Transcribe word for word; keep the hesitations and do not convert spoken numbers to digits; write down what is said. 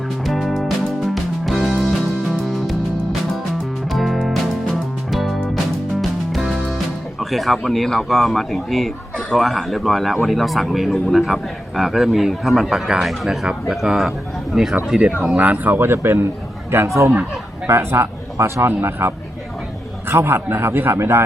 โอเคครับ วันนี้เราก็มาถึงที่โต๊ะอาหารเรียบร้อยแล้ว วันนี้เราสั่งเมนูนะครับอ่าก็จะมีทอดมันปลากายนะครับ แล้วก็นี่ครับที่เด็ดของร้านเขาก็จะเป็นแกงส้มแปะซะปลาช่อนนะครับ ข้าวผัดนะครับที่ขาดไม่ได้